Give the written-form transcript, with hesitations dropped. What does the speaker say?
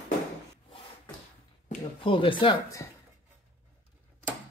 I'm gonna pull this out.